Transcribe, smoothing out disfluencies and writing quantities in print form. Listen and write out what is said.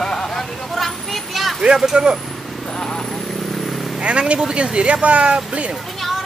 Kurang fit ya. Iya betul, Bu. Enak nih, Bu, bikin sendiri apa beli nih, Bu? Punya.